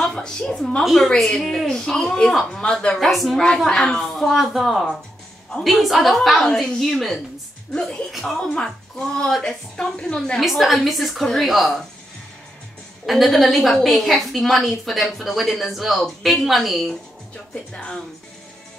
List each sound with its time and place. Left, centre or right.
0.0 s a woman's voice: centre
3.1 s a woman's voice: centre
7.7 s a woman's voice: centre
8.1 s a woman's voice: centre
10.4 s a woman's voice: centre
13.0 s a woman's voice: centre
17.7 s a woman's voice: centre